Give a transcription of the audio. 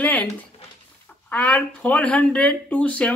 Length are 400 to 7.